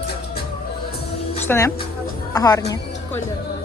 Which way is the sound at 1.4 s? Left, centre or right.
Centre.